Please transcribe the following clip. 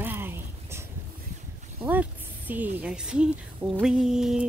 Right. Let's see. I see leaves.